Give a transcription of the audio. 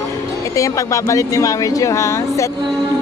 Ito yung pagbabalik ni Mami Jo, ha. Set.